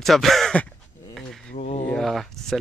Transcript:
What's up? Yeah.